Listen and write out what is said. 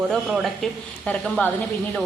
ഓരോ പ്രോഡക്റ്റും ഇറക്കുമ്പോൾ അതിന് പിന്നിൽ.